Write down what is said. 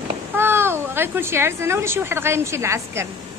واو، غيكون شي عرس هنا ولا شي واحد غيمشي للعسكر.